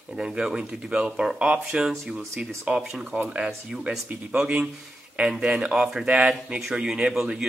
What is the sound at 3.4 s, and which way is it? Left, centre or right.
Speech, centre.